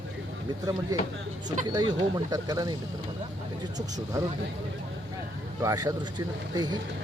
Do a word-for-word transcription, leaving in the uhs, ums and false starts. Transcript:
मित्र म्हणजे चुकीलाही हो म्हणतात त्याला नाही मित्र म्हणत, त्याची चूक सुधारून घेणे. तो अशा दृष्टीनं तेही.